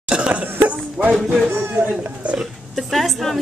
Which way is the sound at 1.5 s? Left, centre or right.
Right.